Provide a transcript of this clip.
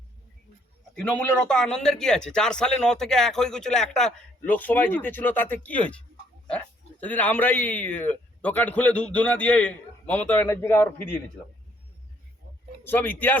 তৃণমূলের অত আনন্দের কি আছে? 4 সালে 9 থেকে 1 হয়ে গেছিল, একটা লোকসভায় জিতেছিল, তাতে কি হয়েছে? হ্যাঁ, সেদিন আমরাই দোকান খুলে ধূপ ধুনা দিয়ে মমতা ব্যানার্জিকে আবার ফিরিয়ে এনেছিলাম। সব ইতিহাস।